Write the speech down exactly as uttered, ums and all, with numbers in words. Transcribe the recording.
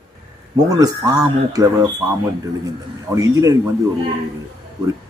மோகன் was far more clever, far more intelligent than me. அவனுக்கு engineering வந்து ஒரு ஒரு ஒரு.